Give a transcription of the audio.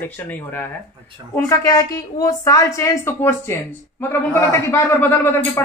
Selection नहीं हो रहा है। अच्छा। उनका क्या है कि वो साल चेंज तो कोर्स चेंज, मतलब उनको लगता है कि बार बार बदल बदल के।